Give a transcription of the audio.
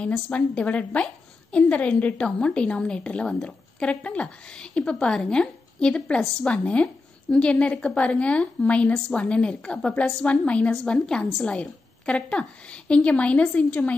Minus 1 divided by இந்த ரெண்டு டேர்மும் டினாமினேட்டரில் வந்துடும். கரெக்டுங்களா? இப்போ பாருங்கள், இது ப்ளஸ் ஒன்று, இங்கே என்ன இருக்குது பாருங்கள், மைனஸ் ஒன்னுன்னு இருக்குது. அப்போ +1 -1 கேன்சல் ஆயிரும். கரெக்டாக? இங்கே மைனஸ் இன்ட்டு.